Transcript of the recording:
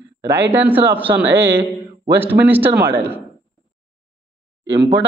Right answer option A, Westminster model. Important.